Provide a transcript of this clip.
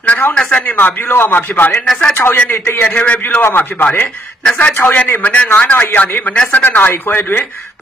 2022မှာပြုလုပ်ရမှာဖြစ်ပါတယ်။26ရက်နေ့တရက်တည်းပဲပြုလုပ်ရမှာဖြစ်ပါတယ်။26ရက်နေ့မနက်5:00နာရီကနေမနက်11:00နာရီခွဲအတွင်း။